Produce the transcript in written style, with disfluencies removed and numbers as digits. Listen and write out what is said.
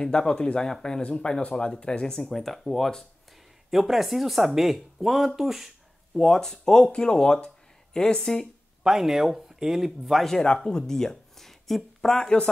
Dá para utilizar em apenas um painel solar de 350 watts. Eu preciso saber quantos watts ou kilowatt esse painel ele vai gerar por dia. E para eu